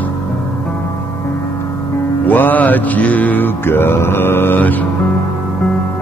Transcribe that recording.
What you got.